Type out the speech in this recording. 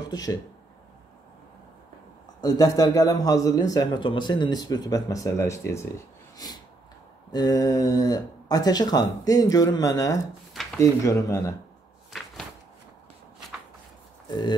Yoxdur ki. Dəftər qələm hazırlayın, zəhmət olmasa indi nisbi rütubət məsələləri işləyəcəyik. Aytəkin xanım, deyin görün mənə, deyin görün mənə.